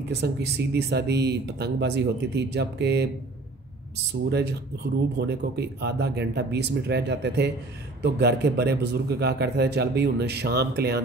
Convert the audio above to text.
किस्म की सीधी सादी पतंगबाजी होती थी। जबकि सूरज ग़ुरूब होने को कोई आधा घंटा 20 मिनट रह जाते थे तो घर के बड़े बुज़ुर्ग कहा करते थे, चल भाई उन्हें शाम कल्याण।